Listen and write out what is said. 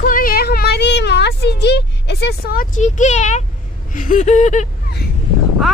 ये हमारी मौसी जी ऐसे सो चुकी है।